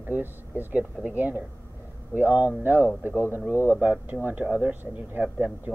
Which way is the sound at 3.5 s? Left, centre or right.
Left.